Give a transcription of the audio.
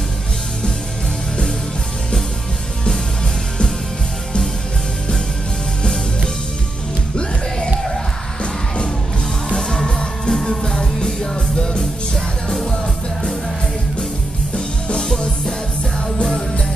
Let me hear it! As I walk through the valley of the shadow of LA, the footsteps that were